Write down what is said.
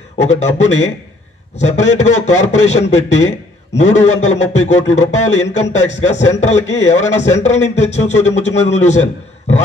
ఒక డబ్బుని సెపరేట్గా ఒక కార్పొరేషన్ పెట్టి 330 కోట్ల రూపాయలు ఇన్కమ్ ట్యాక్స్గా సెంట్రల్కి ఎవరైనా సెంట్రల్ నుంచి తెచ్చి ముఖ్యమంత్రులు చూశాను.